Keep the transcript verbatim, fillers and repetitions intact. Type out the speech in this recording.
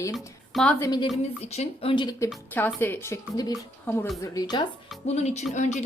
Malzemelerimiz için öncelikle kase şeklinde bir hamur hazırlayacağız. Bunun için öncelikle